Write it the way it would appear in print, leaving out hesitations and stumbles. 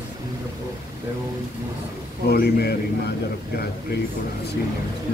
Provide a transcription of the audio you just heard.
In the womb, Jesus. Holy Mary, Mother of God, pray for us sinners,